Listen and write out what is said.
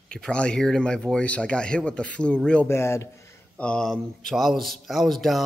You could probably hear it in my voice. I got hit with the flu real bad. So I was down.